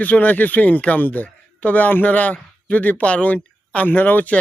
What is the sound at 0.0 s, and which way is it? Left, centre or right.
A man's voice, left.